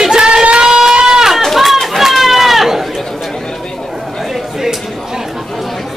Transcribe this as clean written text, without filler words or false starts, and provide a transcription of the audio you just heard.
Cielo! Forza!